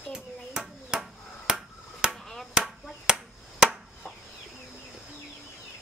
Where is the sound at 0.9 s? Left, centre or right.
Centre.